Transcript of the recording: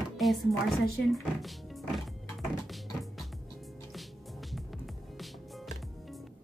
ASMR session.